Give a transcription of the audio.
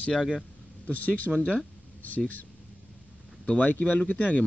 से आ गया, तो 6 1 जा 6, तो y की वैल्यू कितनी आ गई?